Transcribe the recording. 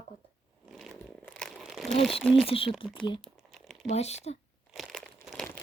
От. До речі, дивіться, що тут є. Бачите?